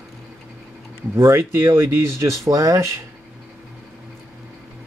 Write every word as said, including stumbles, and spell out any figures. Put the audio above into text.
Bright the L E Ds just flash.